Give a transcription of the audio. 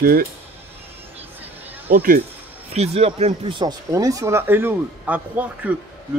Ok. Freezer pleine puissance. On est sur la LOE. À croire que le